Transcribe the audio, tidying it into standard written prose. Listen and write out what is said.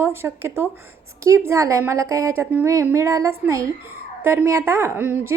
शक्यतो स्किप झाला आहे, मला काही ह्याच्यात मिळालाच नाही. तर मी आता जी.